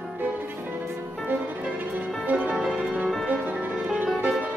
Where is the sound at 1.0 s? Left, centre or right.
Right.